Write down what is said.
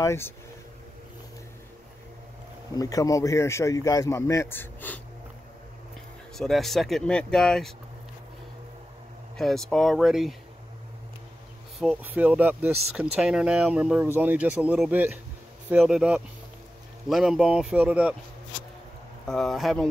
Guys, let me come over here and show you guys my mint. So that second mint, guys, has already filled up this container now. Remember, it was only just a little bit. Filled it up. Lemon balm filled it up. I haven't